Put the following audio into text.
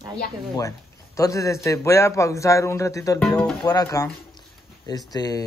Bueno, entonces voy a pausar un ratito el video por acá.